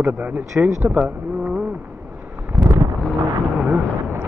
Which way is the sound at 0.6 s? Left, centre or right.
Right.